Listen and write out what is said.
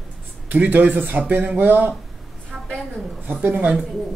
둘이 더해서 4 빼는 거야? 4 빼는 거. 4 빼는 거 아니면?